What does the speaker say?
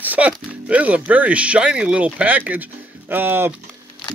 This is a very shiny little package.